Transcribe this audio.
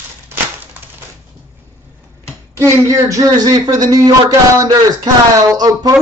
Game Gear jersey for the New York Islanders, Kyle Okposo.